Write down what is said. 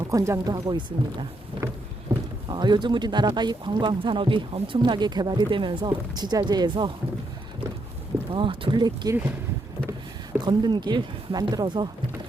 권장도 하고 있습니다. 요즘 우리나라가 이 관광산업이 엄청나게 개발이 되면서 지자체에서 둘레길, 걷는 길 만들어서